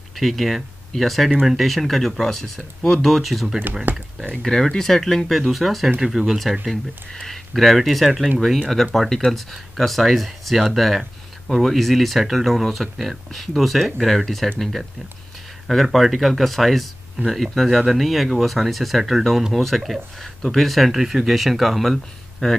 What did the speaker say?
ठीक है, या सेडिमेंटेशन का जो प्रोसेस है वो दो चीज़ों पे डिपेंड करता है, ग्रेविटी सेटलिंग पे, दूसरा सेंट्रीफ्यूगल सेटलिंग पे। ग्रेविटी सेटलिंग वही अगर पार्टिकल्स का साइज़ ज़्यादा है और वो easily settle down हो सकते हैं तो उसे ग्रेविटी सेटलिंग कहते हैं। अगर पार्टिकल का साइज़ इतना ज़्यादा नहीं है कि वो आसानी से सेटल डाउन हो सके तो फिर सेंट्रीफ्यूगेशन का अमल।